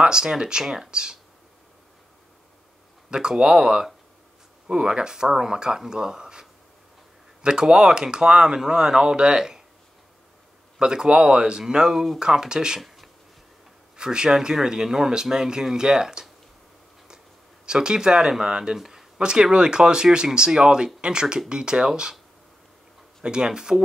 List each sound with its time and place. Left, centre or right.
0.0 s speech: centre
3.1 s speech: right
7.4 s speech: centre
10.8 s speech: centre
12.8 s a sound: centre
13.9 s speech: centre
17.7 s speech: centre
18.8 s a sound: centre
19.1 s speech: right
23.2 s speech: centre